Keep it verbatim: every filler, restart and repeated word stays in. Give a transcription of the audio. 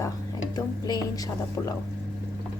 একদম প্লেন সাদা পোলাও।